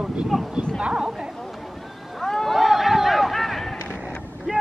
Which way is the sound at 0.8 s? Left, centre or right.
Centre.